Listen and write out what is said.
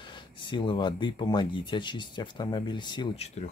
Сила воды, помогите очистить автомобиль. Сила четырех.